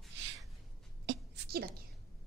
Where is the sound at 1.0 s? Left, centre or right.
Right.